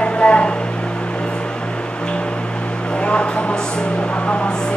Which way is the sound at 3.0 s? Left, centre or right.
Left.